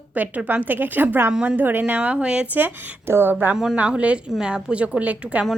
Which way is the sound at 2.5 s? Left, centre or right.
Right.